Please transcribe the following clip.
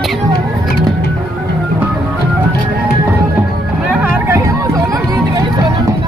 मैं हार गई हूँ, सोनम जीत गई। सोनम।